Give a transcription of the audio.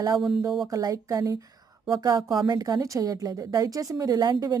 ఎలా ఉందో ఒక లైక్ కానీ ఒక కామెంట్ కానీ చేయట్లేదు. దయచేసి మీరు ఇలాంటివి.